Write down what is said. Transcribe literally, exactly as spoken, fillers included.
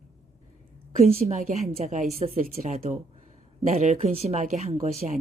근심하게 한 자가 있었을지라도 나를 근심하게 한 것이 아니.